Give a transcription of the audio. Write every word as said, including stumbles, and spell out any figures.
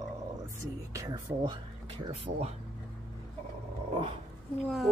Oh, let's see. Careful, careful. Oh. Wow.